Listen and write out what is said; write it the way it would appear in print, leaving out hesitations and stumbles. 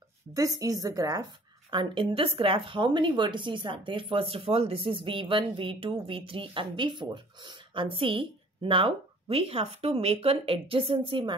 This is the graph, and in this graph, how many vertices are there? First of all, this is V1, V2, V3 and V4. And see, now we have to make an adjacency matrix.